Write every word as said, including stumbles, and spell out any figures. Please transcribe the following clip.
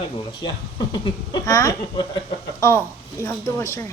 Naguna siya. Ha? Oh, you have to wash your